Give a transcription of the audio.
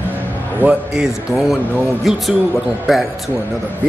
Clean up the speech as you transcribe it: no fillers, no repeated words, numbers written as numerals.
What is going on, YouTube? Welcome back to another video.